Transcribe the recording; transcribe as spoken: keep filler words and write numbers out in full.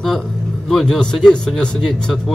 ноль девяносто девять сто девяносто девять пятьдесят восемь.